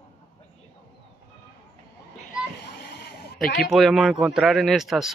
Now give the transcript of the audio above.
Aquí podemos encontrar en esta